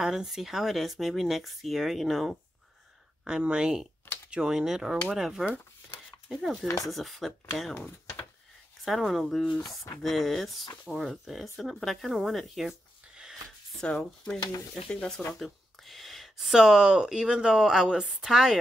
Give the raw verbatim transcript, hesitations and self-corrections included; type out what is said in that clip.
Out and see how it is. Maybe next year, you know, I might join it or whatever. Maybe I'll do this as a flip down, because I don't want to lose this or this, and but I kind of want it here. So maybe I think that's what I'll do. So even though I was tired,